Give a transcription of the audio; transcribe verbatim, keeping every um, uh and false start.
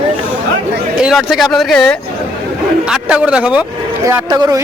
এই লট থেকে আপনাদেরকে আটটা করে দেখাবো। এই আটটা গরুই।